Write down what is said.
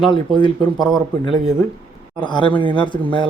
இதனால் இப்பகுதியில் பெரும் பரபரப்பு நிலவியது. அரை மணி நேரத்துக்கு மேல்.